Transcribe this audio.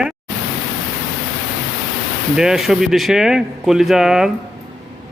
দেশ ও বিদেশে কলিজার।